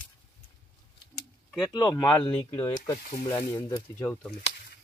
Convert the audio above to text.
કેટલો માલ નીકળ્યો એક જ થુમડાની અંદરથી. જોવ તમે.